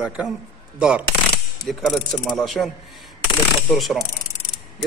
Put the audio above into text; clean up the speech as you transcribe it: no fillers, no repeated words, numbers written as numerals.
La came دار décalات تسمى la chaîne ولات ما تدورش rond.